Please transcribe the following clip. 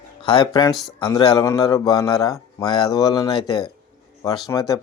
Hi friends, అందరూ ఎలాగున్నారు? బాగున్నారా? మా యాదవులనైతే వర్షం అయితే.